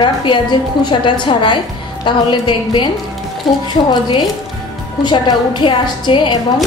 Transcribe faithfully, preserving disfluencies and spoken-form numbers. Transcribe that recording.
পেঁয়াজের খোসাটা ছাড়াই, তাহলে দেখবেন খুব সহজে খোসাটা উঠে আসছে এবং।